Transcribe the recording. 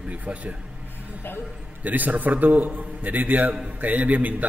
Device ya. Jadi server tuh, jadi dia kayaknya dia minta.